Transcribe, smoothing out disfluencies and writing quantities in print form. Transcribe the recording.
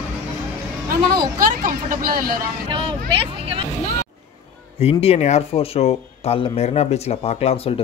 ஆனா உட்கார கம்ஃபர்டபுளா இல்ல. Indian air force show காலைல மெரினா பீச்சில் பார்க்கலாம்னு சொல்லிட்டு.